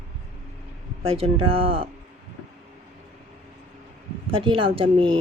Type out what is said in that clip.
ไปจนรอบ เพื่อที่เราจะมี